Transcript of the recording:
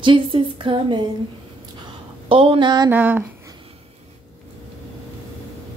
Jesus is coming. Oh, na na.